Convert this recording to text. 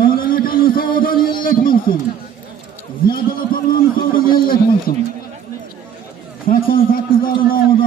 Davron akani hisobidan 50 ming so'm. Ziyodulla polvon hisobidan 50 ming so'm. 88lar nomidan.